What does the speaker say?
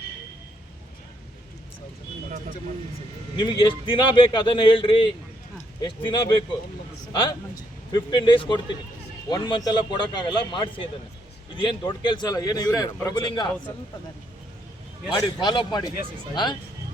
ನಿಮ್ಗೆ ಎಷ್ಟು ದಿನ ಬೇಕು ಅದನ್ನ ಹೇಳ್ರಿ. ಎಷ್ಟು ದಿನ ಬೇಕು? 15 ಡೇಸ್ ಕೊಡ್ತೀನಿ. ಒನ್ ಮಂತ್ ಎಲ್ಲ ಕೊಡೋಕ್ಕಾಗಲ್ಲ. ಮಾಡಿಸಿ ಅದನ್ನ. ಇದೇನು ದೊಡ್ಡ ಕೆಲಸ ಅಲ್ಲ. ಏನು ಇವರೇ ಪ್ರಭುಲಿಂಗ, ಮಾಡಿ, ಫಾಲೋ ಅಪ್ ಮಾಡಿ. ಹಾ.